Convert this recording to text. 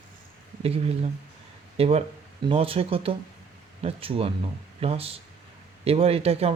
লিখে ফেললাম। এবার 9 6 কত না 54 প্লাস, এবার এটাকে আমরা।